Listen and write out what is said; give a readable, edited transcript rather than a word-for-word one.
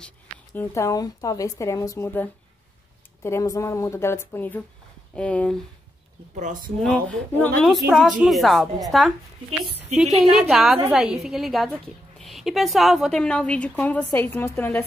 Então, talvez teremos uma muda dela disponível no próximo álbum. Nos próximos álbuns, tá? Fiquem ligados aí, fiquem ligados aqui. E, pessoal, eu vou terminar o vídeo com vocês mostrando.